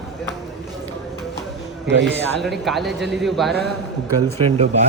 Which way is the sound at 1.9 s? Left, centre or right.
Right.